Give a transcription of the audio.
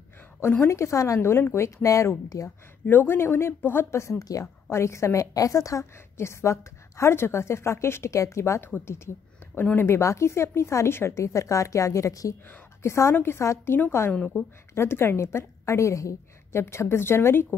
उन्होंने किसान आंदोलन को एक नया रूप दिया। लोगों ने उन्हें बहुत पसंद किया और एक समय ऐसा था जिस वक्त हर जगह सिर्फ राकेश टिकैत की बात होती थी। उन्होंने बेबाकी से अपनी सारी शर्तें सरकार के आगे रखी, किसानों के साथ तीनों कानूनों को रद्द करने पर अड़े रहे। जब 26 जनवरी को।